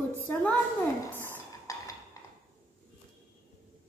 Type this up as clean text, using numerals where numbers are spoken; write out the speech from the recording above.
Put some almonds.